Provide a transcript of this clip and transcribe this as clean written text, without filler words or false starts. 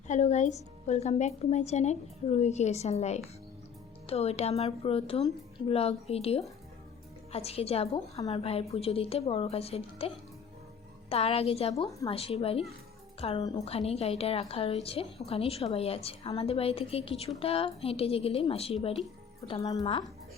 Hello guys, welcome back to my channel Ruhi Creation Life. তো এটা আমার প্রথম ব্লগ ভিডিও। আজকে যাব আমার ভাইয়ের পুজো দিতে, বড় কাছে দিতে। তার আগে যাব মাসির বাড়ি, কারণ ওখানেই গাড়িটা রাখা রয়েছে, ওখানেই সবাই আছে। আমাদের বাড়ি থেকে কিছুটা হেঁটে যে গেলেই মাসির বাড়ি, ওটা আমার মা।